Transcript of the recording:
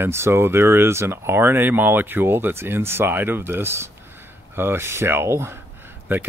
And so there is an RNA molecule that's inside of this shell that